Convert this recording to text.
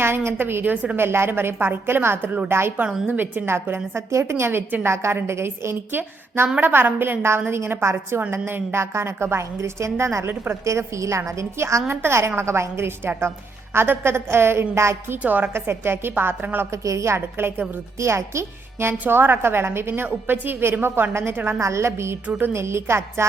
ഞാൻ ഇങ്ങനത്തെ വീഡിയോസ് ഇടുമ്പോൾ എല്ലാവരും പറയും പറിക്കൽ മാത്രമേ ഉള്ളൂ, ഉഡായിപ്പാണ്, ഒന്നും വെച്ചുണ്ടാക്കൂലെന്ന്. സത്യമായിട്ടും ഞാൻ വെച്ചുണ്ടാക്കാറുണ്ട് ഗൈസ്. എനിക്ക് നമ്മുടെ പറമ്പിൽ ഉണ്ടാവുന്നത് ഇങ്ങനെ പറിച്ചു കൊണ്ടുവന്ന് ഉണ്ടാക്കാനൊക്കെ ഭയങ്കര ഇഷ്ടം. എന്താണെന്നറിയില്ല, ഒരു പ്രത്യേക ഫീലാണ് അതെനിക്ക്. അങ്ങനത്തെ കാര്യങ്ങളൊക്കെ ഭയങ്കര ഇഷ്ടമാണ് കേട്ടോ. അതൊക്കെ ഉണ്ടാക്കി ചോറൊക്കെ സെറ്റാക്കി പാത്രങ്ങളൊക്കെ കഴുകി അടുക്കളയൊക്കെ വൃത്തിയാക്കി ഞാൻ ചോറൊക്കെ വിളമ്പി. പിന്നെ ഉപ്പച്ചി വരുമ്പോൾ കൊണ്ടുവന്നിട്ടുള്ള നല്ല ബീട്രൂട്ടും നെല്ലിക്ക അച്ചാർ.